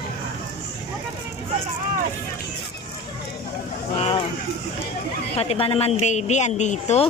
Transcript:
Wow. Pati ba naman baby andito?